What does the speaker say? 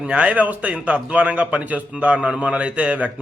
న్యాయ వ్యవస్థ ఇంత అధ్వానంగా పనిచేస్తుందా అన్న అనుమానాలు అయితే వ్యక్తం.